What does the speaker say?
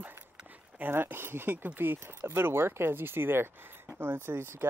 And he could be a bit of work, as you see there. And so he's got